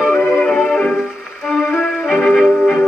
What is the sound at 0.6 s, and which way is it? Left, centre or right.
Music, centre.